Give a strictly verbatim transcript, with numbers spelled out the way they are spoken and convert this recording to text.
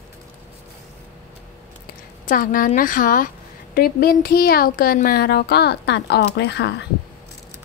จากนั้นนะคะ ริบบิ้นที่ยาวเกินมาเราก็ตัดออกเลยค่ะ